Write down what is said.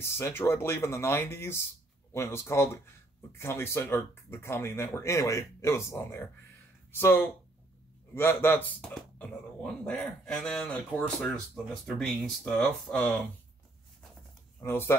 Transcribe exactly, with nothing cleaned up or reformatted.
Central, I believe, in the nineties, when it was called the Comedy Central or the Comedy Network. Anyway, it was on there. So that that's another one there. And then, of course, there's the Mister Bean stuff. Um, I noticed that.